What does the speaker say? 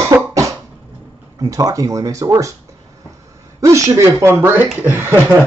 And talking only makes it worse. This should be a fun break.